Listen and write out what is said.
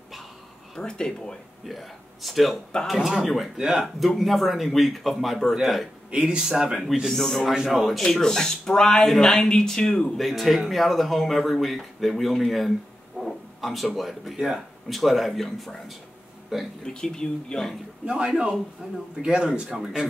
Birthday boy. Yeah. Still. Bob. Continuing. Yeah. The never-ending week of my birthday. Yeah. 87. We didn't know. I know, it's A true. Spry You know, 92. They take me out of the home every week. They wheel me in. I'm so glad to be here. Yeah. I'm just glad I have young friends. Thank you. We keep you young. Thank you. No, I know. I know. The gathering's coming. And